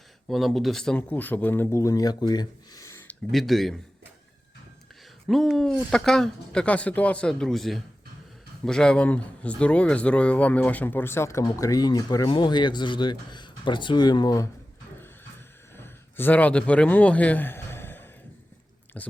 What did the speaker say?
Вона буде в станку, щоб не було ніякої біди. Ну, така ситуація, друзі. Бажаю вам здоров'я, здоров'я вам і вашим поросяткам, Україні перемоги, як завжди. Працюємо заради перемоги.